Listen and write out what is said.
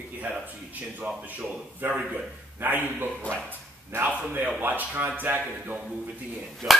Pick your head up so your chin's off the shoulder. Very good. Now you look right. Now from there, watch contact and don't move at the end. Go.